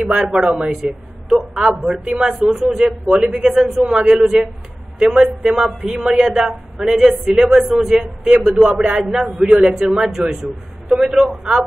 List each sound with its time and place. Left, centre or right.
0.1 s a man's voice: centre
0.7 s a man's voice: centre
2.4 s a man's voice: centre
3.9 s a man's voice: centre
4.9 s speech: centre
5.4 s a man's voice: centre
9.2 s a man's voice: centre